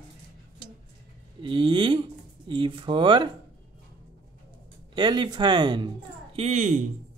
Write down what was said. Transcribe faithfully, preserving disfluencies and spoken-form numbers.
E, E for elephant. E.